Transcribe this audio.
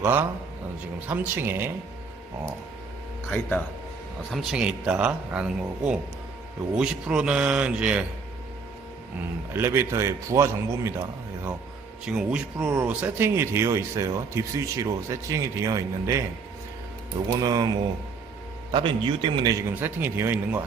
가 지금 3층에 가 있다. 3층에 있다라는 거고, 50%는 이제 엘리베이터의 부하 정보입니다. 그래서 지금 50%로 세팅이 되어 있어요. DIP switch로 세팅이 되어 있는데 요거는 뭐 다른 이유 때문에 지금 세팅이 되어 있는 것.